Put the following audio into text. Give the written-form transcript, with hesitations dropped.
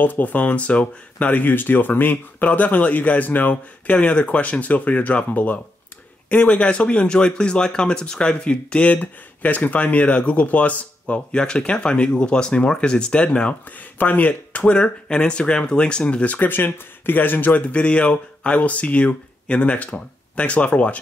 Multiple phones, so not a huge deal for me. But I'll definitely let you guys know. If you have any other questions, feel free to drop them below. Anyway, guys, hope you enjoyed. Please like, comment, subscribe if you did. You guys can find me at Google Plus. Well, you actually can't find me at Google Plus anymore because it's dead now. Find me at Twitter and Instagram with the links in the description. If you guys enjoyed the video, I will see you in the next one. Thanks a lot for watching.